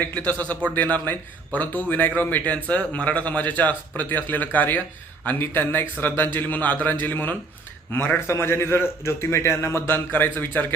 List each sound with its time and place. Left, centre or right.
0.0 s a man's voice: centre